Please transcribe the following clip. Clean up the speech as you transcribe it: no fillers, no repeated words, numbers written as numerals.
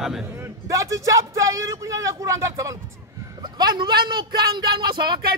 Ndati chapter iri kunyanya kurangaridza vanhu kuti vanhu vanokanganwa zvavakaita.